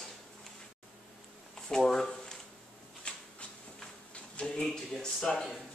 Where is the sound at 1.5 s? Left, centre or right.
Centre.